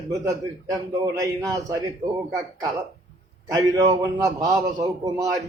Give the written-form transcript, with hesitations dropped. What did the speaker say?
అద్భుత దృశ్యంలోనైనా సరితూగ కల కవిలో ఉన్న భావ సౌకుమార్యం.